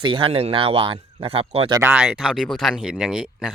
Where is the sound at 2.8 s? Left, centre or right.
Centre.